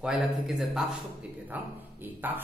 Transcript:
কয়লা থেকে যে তাপ শক্তি পেতাম, এই তাপ